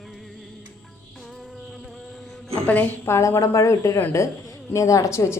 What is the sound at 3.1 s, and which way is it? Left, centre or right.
A woman's voice, left.